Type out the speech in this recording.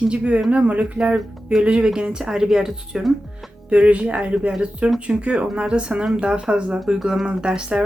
İkinci bir bölümde moleküler biyoloji ve genetiği ayrı bir yerde tutuyorum. Biyolojiyi ayrı bir yerde tutuyorum. Çünkü onlarda sanırım daha fazla uygulamalı dersler.